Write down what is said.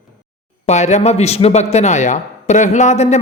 പരമവിഷ്ണുഭക്തനായ പ്രഹ്ലാദന്റെ